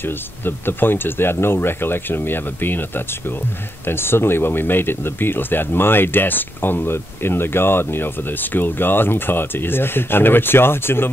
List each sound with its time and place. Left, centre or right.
0.0 s speech: left